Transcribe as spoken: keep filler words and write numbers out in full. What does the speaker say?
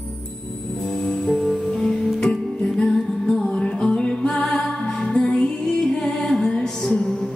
그때 나는 너를 얼마나 이해할 수.